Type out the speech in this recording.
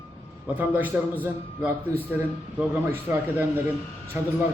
Vatandaşlarımızın ve aktivistlerin, programa iştirak edenlerin çadırlar